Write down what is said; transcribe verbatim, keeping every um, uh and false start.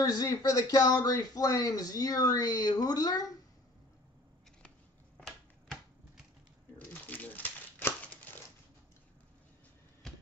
Jersey for the Calgary Flames, Yuri Hudler. Yuri Hudler.